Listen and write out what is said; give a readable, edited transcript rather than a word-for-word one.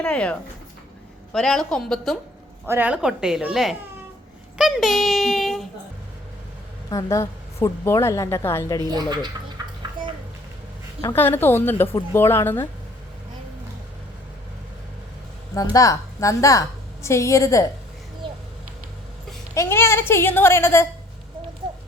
മനസ്സിലായോ? ഒരാൾ കൊമ്പത്തും ഒരാൾ കൊട്ടയിലും അല്ലേ? കണ്ടേ? എന്താ ഫുട്ബോളല്ല എന്റെ കാലിന്റെ അടിയിലുള്ളത്. നമുക്കങ്ങനെ തോന്നുന്നുണ്ടോ ഫുട്ബോളാണെന്ന്? നന്ദാ, നന്ദാ, ചെയ്യരുത്. എങ്ങനെയാ അങ്ങനെ ചെയ്യുമെന്ന് പറയണത്?